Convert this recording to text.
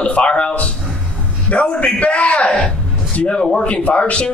The firehouse? That would be bad! Do you have a working fire extinguisher?